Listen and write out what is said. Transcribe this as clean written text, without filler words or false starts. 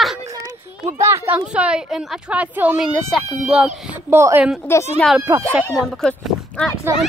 We're back. I'm sorry, I tried filming the second vlog, but this is now the proper second one because I accidentally